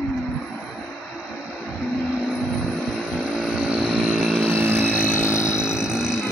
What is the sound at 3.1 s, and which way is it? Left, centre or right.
Chainsaw, centre.